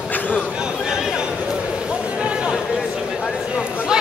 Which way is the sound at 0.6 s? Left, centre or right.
Centre.